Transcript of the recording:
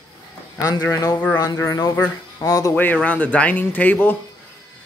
Under and over, under and over, all the way around the dining table.